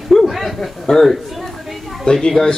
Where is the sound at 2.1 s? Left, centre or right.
Centre.